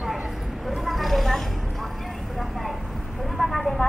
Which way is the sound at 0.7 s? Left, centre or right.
Centre.